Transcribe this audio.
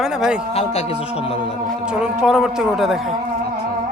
না ভাই? হালকা কিছু সম্মাননা করতে পারবো। চলুন পরবর্তী গরুটা দেখাই। আচ্ছা।